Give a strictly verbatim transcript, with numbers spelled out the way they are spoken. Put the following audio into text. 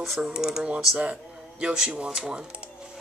For whoever wants that. Yoshi wants one.